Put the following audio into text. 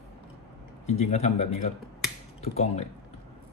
จริงๆก็ทำแบบนี้กับทุกกล้องเลย